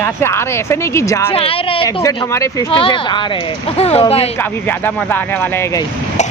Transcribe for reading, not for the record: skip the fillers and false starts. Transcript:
यहाँ से आ रहे हैं, ऐसे नहीं कि जा रहे हैं, एग्जैक्ट हमारे face to face आ रहे हैं। तो अभी काफी ज्यादा मजा आने वाला है गाइस।